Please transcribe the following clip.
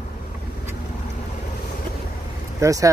Does have